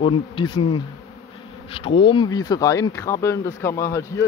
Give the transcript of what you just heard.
Und diesen Strom, wie sie reinkrabbeln, das kann man halt hier